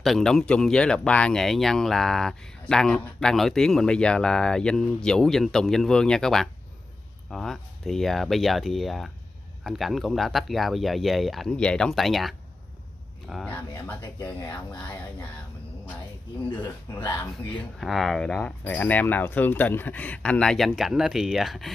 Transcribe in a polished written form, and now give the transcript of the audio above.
Từng đóng chung với là ba nghệ nhân là đang nổi tiếng mình bây giờ là Danh Vũ, Danh Tùng, Danh Vương nha các bạn. Đó thì bây giờ thì anh Cảnh cũng đã tách ra, bây giờ về ảnh về đóng tại nhà. Đó. Cha mẹ mất hết trơn rồi, không ai ở nhà, mình cũng phải kiếm đường làm riêng. Đó rồi anh em nào thương tình anh Danh Cảnh đó thì.